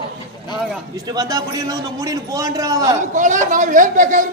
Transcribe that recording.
ಇಷ್ಟು ಬಂದಾ குடின்னு இந்த மூடின்னு போன்றான் அவன். ನಮ್ಮ ಕೋಳ ನಾವ್ ಏನ್ ಬೇಕಾದ್ರೂ.